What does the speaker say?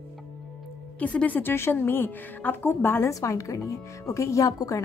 किसी भी सिचुएशन में आपको बैलेंस फाइंड करनी है, ओके, ये आपको करना।